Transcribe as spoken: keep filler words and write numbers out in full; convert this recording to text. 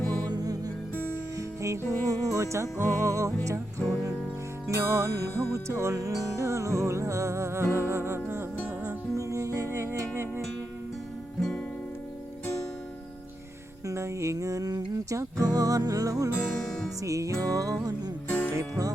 มน ให้ฮู้จักอดจักทน ย้อนเฮาจนเด้อลูกหลา แม่ ได้เงินจากก่อนแล้วลูกสิย้อนไปพร้อม